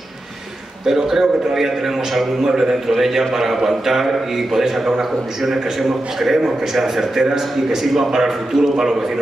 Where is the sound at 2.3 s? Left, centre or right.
Right.